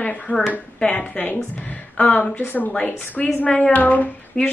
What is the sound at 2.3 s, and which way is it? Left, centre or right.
Speech, left.